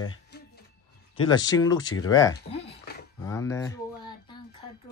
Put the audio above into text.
འདི་ལ་ཤིང་བླུགས་ཅིག་རེད་པས། ཨ་ནེ།